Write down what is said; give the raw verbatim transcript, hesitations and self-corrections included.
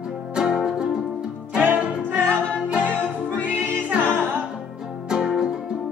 tenth Avenue freezer.